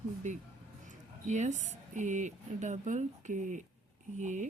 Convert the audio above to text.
D. SAKKA.